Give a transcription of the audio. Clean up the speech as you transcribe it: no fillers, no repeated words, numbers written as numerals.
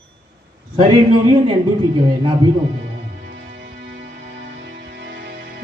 શરીરનું રહ્યું ને એને ડૂટી કહેવાય, નાભી નો કહેવાય.